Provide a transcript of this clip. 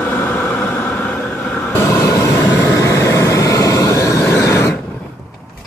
(no speech)